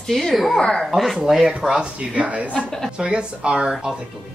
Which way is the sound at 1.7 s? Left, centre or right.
Right.